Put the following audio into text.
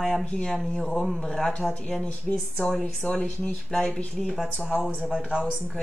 Eurem Hirn rumrattert, ihr nicht wisst, soll ich, soll ich nicht, bleib ich lieber zu Hause, weil draußen